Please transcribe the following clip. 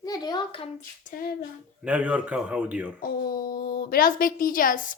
Ne diyor? New York how diyor. Oo, biraz bekleyeceğiz.